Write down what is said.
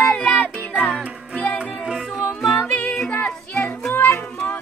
La vida tiene su movida, si es buen.